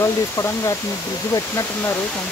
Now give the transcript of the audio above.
తీసుకోవడానికి వాటిని బ్రిడ్జ్ పెట్టినట్టున్నారు.